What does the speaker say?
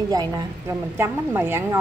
Như vậy nè, rồi mình chấm bánh mì ăn ngon.